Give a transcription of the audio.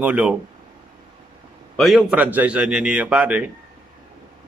Pangulo. O yung franchise niya niya, pare.